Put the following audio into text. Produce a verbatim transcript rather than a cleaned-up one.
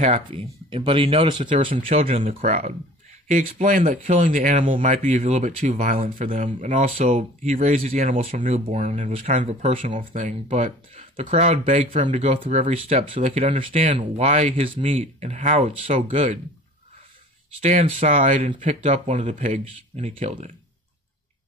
Happy, but he noticed that there were some children in the crowd. He explained that killing the animal might be a little bit too violent for them, and also he raised these animals from newborn and it was kind of a personal thing, but the crowd begged for him to go through every step so they could understand why his meat and how it's so good. Stan sighed and picked up one of the pigs, and he killed it.